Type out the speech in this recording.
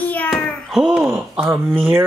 Mirror. Oh, a mirror.